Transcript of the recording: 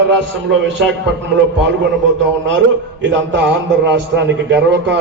రాష్ట్రంలో విశాఖపట్నంలో పాల్గొనబోతా ఉన్నారు. ఇదంతా ఆంధ్ర రాష్ట్రానికి గర్వకారణం.